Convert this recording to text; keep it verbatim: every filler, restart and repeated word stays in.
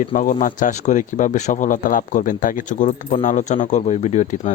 মাগুর মাছ চাষ করে কিভাবে সফলতা লাভ করবেন তা কিছু গুরুত্বপূর্ণ আলোচনা করবো এই ভিডিওটির।